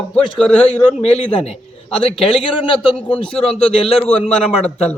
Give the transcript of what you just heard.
Post ಅರ್ಹ ಇರೋನ್ ಮೇಲಿದ್ದಾನೆ, ಆದರೆ ಕೆಳಗಿರೋನ್ನ ತಂದು ಕುಣಿಸಿರೋಂಥದ್ದು ಎಲ್ಲರಿಗೂ ಅನುಮಾನ ಮಾಡುತ್ತಲ್ವ.